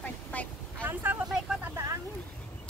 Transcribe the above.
Pipe, pipe. Ang sa may kot, adda angin.